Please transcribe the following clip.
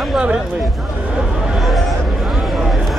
I'm glad we didn't leave.